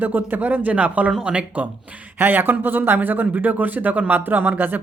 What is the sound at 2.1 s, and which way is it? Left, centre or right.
Speech, right.